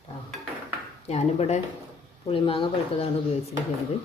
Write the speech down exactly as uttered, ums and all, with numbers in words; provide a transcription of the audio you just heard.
ഞാനിവിടെ പുളിമാങ്ങ പഴുത്തതാണ് ഉപയോഗിച്ചിരിക്കുന്നത്.